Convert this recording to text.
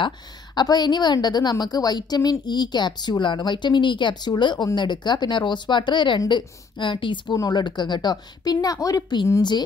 അപ്പോൾ ഇനി വേണ്ടത് നമുക്ക് vitamin E ക്യാപ്സ്യൂളാണ്. Vitamin E capsule ഒന്നെടുക്കുക. പിന്നെ റോസ് വാട്ടർ 2 ടീസ്പൂണോളം എടുക്കുക കേട്ടോ. പിന്നെ ഒരു പിഞ്ച്